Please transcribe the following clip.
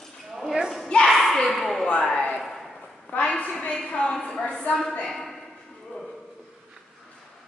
Here? Yes, good boy. Find two big cones or something.